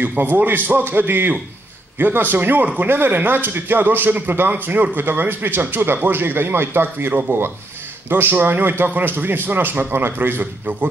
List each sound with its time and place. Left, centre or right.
0.0 s a man's voice: right